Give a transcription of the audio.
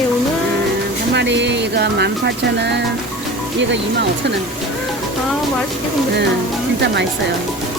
오늘? 한 마리 이거 18,000원, 이거 25,000원. 아, 맛있게 생겼다. 진짜 맛있어요.